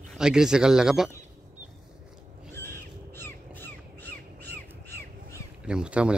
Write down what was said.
Hay que sacarle la capa. Le mostramos.